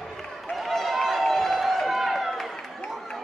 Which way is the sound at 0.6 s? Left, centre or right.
Centre.